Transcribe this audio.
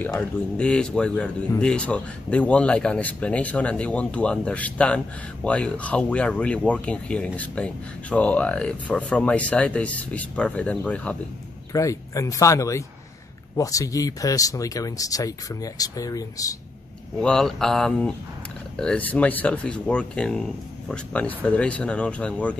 Are doing this, why we are doing this. So they want like an explanation and they want to understand how we are really working here in Spain. So from my side, it's perfect. I'm very happy. Great. And finally, what are you personally going to take from the experience? Well, myself is working for Spanish Federation and also I'm working.